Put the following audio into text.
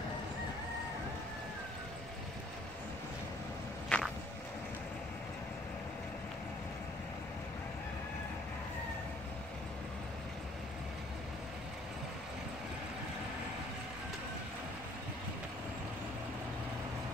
(no speech)